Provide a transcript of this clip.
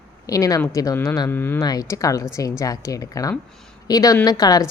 ഇനി നമുക്കിതൊന്ന് നന്നായിട്ട് കളർ ചേഞ്ച് ആക്കി എടുക്കണം. ഇതൊന്ന് കളർ